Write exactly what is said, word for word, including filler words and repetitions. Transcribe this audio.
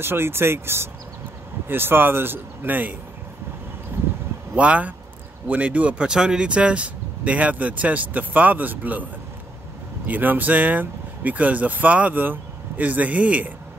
Naturally takes his father's name. Why? When they do a paternity test, they have to test the father's blood. You know what I'm saying? Because the father is the head.